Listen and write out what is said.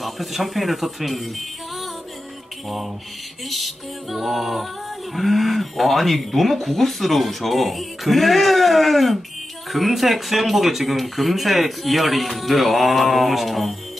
앞에서 샴페인을 터트린. 와. 와. 와, 아니 너무 고급스러우셔. 금색 수영복에 지금 금색 이어링. 네, 와. 너무 멋있다.